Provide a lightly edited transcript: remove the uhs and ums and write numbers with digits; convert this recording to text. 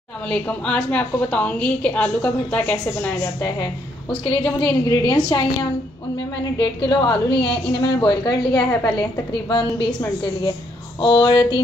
अस्सलाम, आज मैं आपको बताऊंगी कि आलू का भरता कैसे बनाया जाता है। उसके लिए जो मुझे इंग्रेडिएंट्स चाहिए उनमें मैंने 1.5 किलो आलू लिए हैं। इन्हें मैंने बॉईल कर लिया है पहले तकरीबन 20 मिनट के लिए, और 3